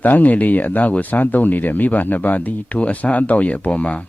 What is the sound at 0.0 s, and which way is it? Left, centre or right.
Speech, left.